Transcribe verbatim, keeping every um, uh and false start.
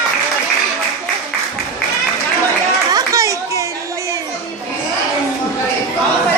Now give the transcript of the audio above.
Ay, qué lindo.